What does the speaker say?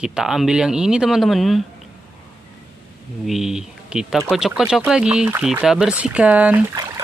Kita ambil yang ini teman-teman. Wih, kita kocok-kocok lagi, kita bersihkan.